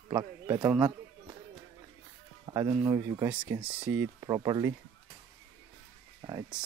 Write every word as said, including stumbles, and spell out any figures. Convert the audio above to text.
Pluck betel nut. I don't know if you guys can see it properly. Uh, it's.